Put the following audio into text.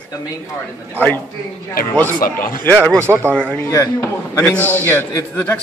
The main card in the deck. Everyone slept on. Yeah, everyone slept on it. I mean, Yeah. I mean, yeah, the deck's